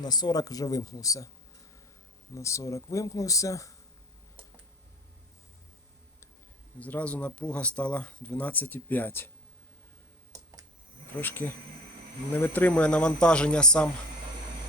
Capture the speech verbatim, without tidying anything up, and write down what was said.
На сорок вже вимкнувся. На сорок вимкнувся. Зразу напруга стала дванадцять і п'ять. Трошки не витримує навантаження сам.